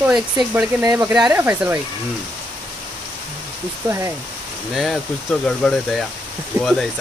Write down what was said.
तो एक से एक बढ़ के नए बकरे आ रहे हैं फैसल भाई। कुछ तो है। नया कुछ तो गड़बड़ है दया, वो वाला हिसाब।